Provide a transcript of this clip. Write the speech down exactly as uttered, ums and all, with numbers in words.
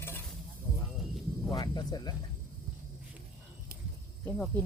กวาดก็เสร็จแล้ว เห็นบอกพี่